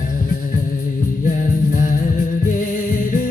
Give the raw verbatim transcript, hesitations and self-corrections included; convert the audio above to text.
하얀 날개를.